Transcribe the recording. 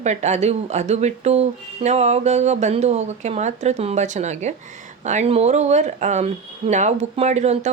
But ಅದು ಬಿಟ್ಟು ನಾವು ಆವಾಗಾಗ ಬಂದು ಹೋಗೋಕ್ಕೆ ಮಾತ್ರ ತುಂಬ ಚೆನ್ನಾಗಿ. And more over ನಾವು ಬುಕ್ ಮಾಡಿರೋಂಥ.